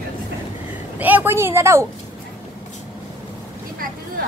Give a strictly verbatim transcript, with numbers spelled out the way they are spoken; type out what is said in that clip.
Em có nhìn ra đâu.